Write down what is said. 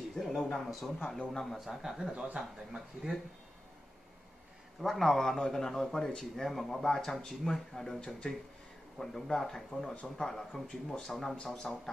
Rất là lâu năm và số điện thoại lâu năm và giá cả rất là rõ ràng, rành mạch chi tiết. Các bác nào ở Hà Nội, gần Hà Nội qua địa chỉ nhà em ở ngõ 390 đường Trường Chinh, quận Đống Đa, thành phố Hà Nội, số điện thoại là 09165668.